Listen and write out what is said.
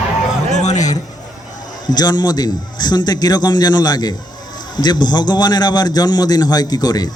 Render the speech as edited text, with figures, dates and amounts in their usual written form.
ভগবানের জন্মদিন শুনতে কীরকম যেন লাগে যে ভগবানের আবার জন্মদিন হয় কি করে।